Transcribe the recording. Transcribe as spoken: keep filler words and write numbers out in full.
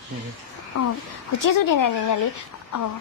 အော်ဟိုကျေးဇူးတင်တဲ့အနေနဲ့လေအော်။